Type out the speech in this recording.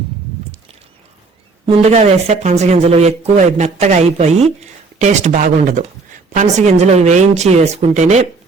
ముందుగా వేస్తే పనసగింజలు ఎక్కువ మెత్తగా అయిపోయి టేస్ట్ బాగుండదు. పనసగింజలు వేయించి వేసుకుంటేనే.